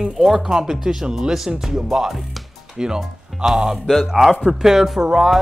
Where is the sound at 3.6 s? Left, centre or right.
Centre.